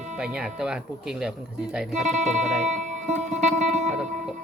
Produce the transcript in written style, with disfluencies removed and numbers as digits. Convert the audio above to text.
ไปยากแต่ว่าผู้เก่งแล้วเพิ่นก็สิได้นะครับตรงก็ได้ เราต้อง